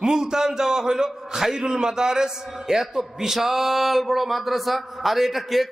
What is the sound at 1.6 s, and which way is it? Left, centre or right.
A man's voice, right.